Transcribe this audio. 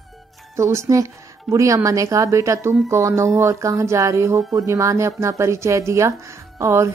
तो उसने बूढ़ी अम्मा ने कहा, बेटा तुम कौन हो और कहाँ जा रहे हो? पूर्णिमा ने अपना परिचय दिया और।